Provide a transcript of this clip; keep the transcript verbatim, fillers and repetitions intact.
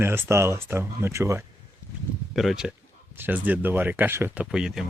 Не осталось там ночувати. Короче, зараз дід доварить кашу та поїдемо.